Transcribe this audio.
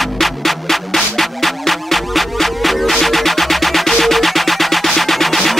(no speech)